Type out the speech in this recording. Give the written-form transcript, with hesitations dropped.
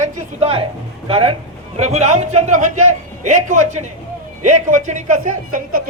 सुद्धा आहे. कारण प्रभू रामचंद्र म्हणजे एक वचनी. एक वचनी कसे? संत.